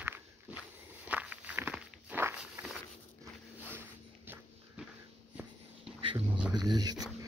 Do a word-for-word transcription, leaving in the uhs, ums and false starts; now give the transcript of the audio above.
Машина заедет.